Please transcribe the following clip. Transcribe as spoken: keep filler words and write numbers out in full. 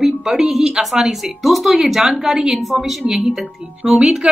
भी बड़ी ही आसानी से। दोस्तों, ये जानकारी, ये इन्फॉर्मेशन यहीं तक थी। मैं उम्मीद कर